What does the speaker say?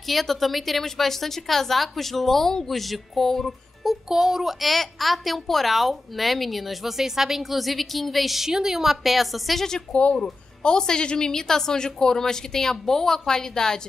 Também teremos bastante casacos longos de couro. O couro é atemporal, né, meninas? Vocês sabem, inclusive, que investindo em uma peça, seja de couro ou seja de uma imitação de couro, mas que tenha boa qualidade,